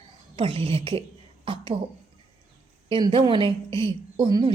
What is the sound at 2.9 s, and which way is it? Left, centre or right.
A woman's voice, right.